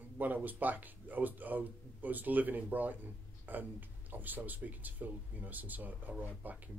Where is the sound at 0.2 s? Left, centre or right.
Right.